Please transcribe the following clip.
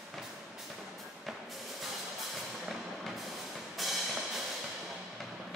(no speech)